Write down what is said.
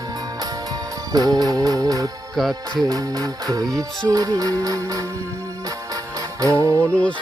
꽃 같은 그 입술을 어느.